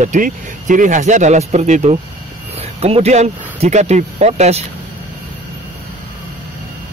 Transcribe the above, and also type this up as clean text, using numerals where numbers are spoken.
Jadi ciri khasnya adalah seperti itu. Kemudian jika dipotes.